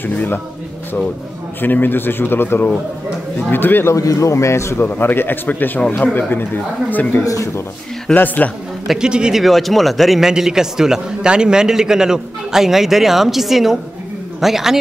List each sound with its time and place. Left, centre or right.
0.0 s speech: left
1.6 s speech: left
3.8 s a man's voice: left
4.7 s speech: left
7.2 s speech: left
8.1 s speech: left
8.8 s a man's voice: centre
9.4 s a man's voice: centre